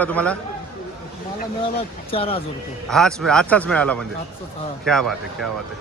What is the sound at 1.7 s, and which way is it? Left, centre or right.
Speech, centre.